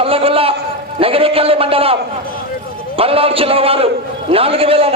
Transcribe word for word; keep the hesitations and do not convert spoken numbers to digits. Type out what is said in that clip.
చల్లగుల్ల, నకరికల్లు మండలం, పల్నాడు జిల్లా వారు నాలుగు వేల.